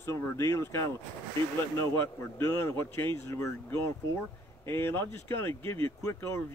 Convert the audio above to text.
Some of our dealers, kind of people let know what we're doing and what changes we're going for. And I'll just kind of give you a quick overview.